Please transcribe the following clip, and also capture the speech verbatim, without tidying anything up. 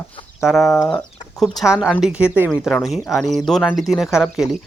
तर खूप छान अंडी घेते मित्रांनो ही आणि दोन अंडी तिने खराब केली.